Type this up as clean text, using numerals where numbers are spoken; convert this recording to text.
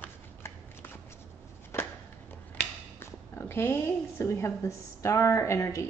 Okay, so we have the star energy.